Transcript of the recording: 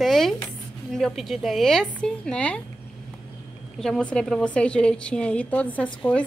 Meu pedido é esse, né? Eu já mostrei pra vocês direitinho aí todas as coisas.